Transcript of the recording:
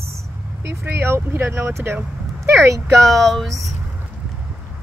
Be free. Oh, he doesn't know what to do. There he goes.